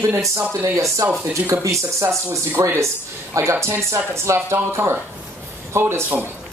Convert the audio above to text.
In something in yourself that you can be successful is the greatest. I got 10 seconds left. Don, come here. Hold this for me.